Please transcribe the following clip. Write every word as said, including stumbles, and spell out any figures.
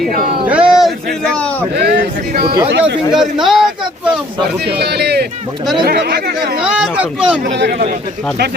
జై శ్రీరామ్. రాజా సింగ్ గారి నాయకత్వం, నరేంద్ర మోదీ గారి నాయకత్వం.